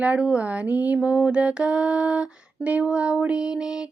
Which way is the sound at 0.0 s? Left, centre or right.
Centre.